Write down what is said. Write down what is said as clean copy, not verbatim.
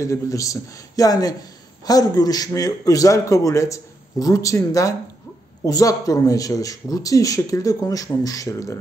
Edebilirsin. Yani her görüşmeyi özel kabul et. Rutinden uzak durmaya çalış. Rutin şekilde konuşma müşterilerin.